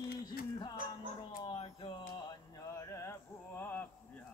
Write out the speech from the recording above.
신상으로 견열의 부하.